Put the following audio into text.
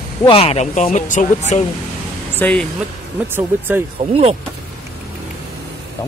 Wow, động cơ Mitsubishi khủng luôn.